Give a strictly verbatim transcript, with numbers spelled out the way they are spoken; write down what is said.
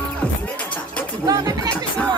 No, let me let you.